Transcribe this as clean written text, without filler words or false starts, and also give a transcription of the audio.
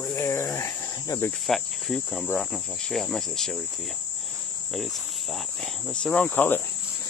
Over there, I got a big fat cucumber. I don't know if I show you. I must have showed it to you. But it's fat. But it's the wrong color.